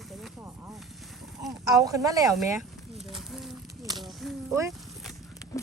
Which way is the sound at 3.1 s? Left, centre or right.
Centre.